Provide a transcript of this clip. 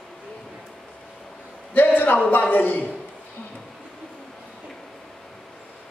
Dɛn nti na wo ba nyɛ yie?